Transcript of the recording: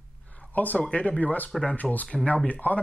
Also, AWS credentials can now be